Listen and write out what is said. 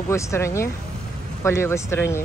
Другой стороне, по левой стороне.